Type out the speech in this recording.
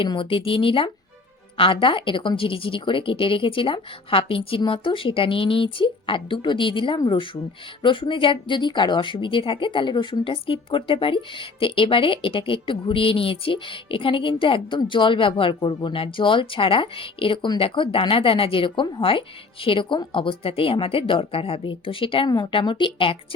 এর মধ্যে দিয়ে নিলাম আদা, এরকম ঝিরিঝিরি করে কেটে রেখেছিলাম হাফ ইঞ্চির মতো, সেটা নিয়ে নিয়েছি। আর দুটো দিয়ে দিলাম রসুন। রসুনে যার যদি কারো অসুবিধে থাকে তাহলে রসুনটা স্কিপ করতে পারি। তো এবারে এটাকে একটু ঘুরিয়ে নিয়েছি। এখানে কিন্তু একদম জল ব্যবহার করব না, জল ছাড়া এরকম দেখো দানা দানা যেরকম হয় সেরকম অবস্থাতেই আমাদের দরকার হবে। তো সেটার মোটামুটি এক